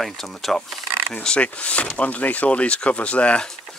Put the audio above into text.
Paint on the top. So you can see underneath all these covers there,